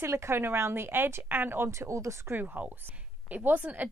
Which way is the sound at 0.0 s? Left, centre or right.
Right.